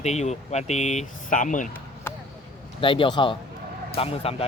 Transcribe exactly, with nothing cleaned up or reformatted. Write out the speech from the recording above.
ตีอยู่ van ตีสามหมื่น ได้เดียวเข้า สามหมื่นสามได